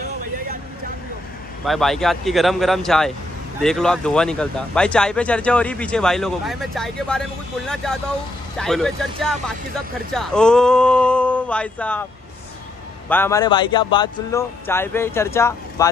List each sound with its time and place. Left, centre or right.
0.0 s vehicle: right
1.6 s speech: centre
13.1 s speech: centre